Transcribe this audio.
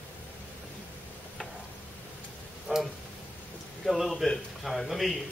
We've got a little bit of time. Let me